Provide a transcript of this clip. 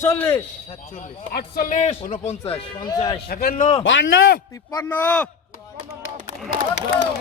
40, 48, 49, 50, 51, 52, 53।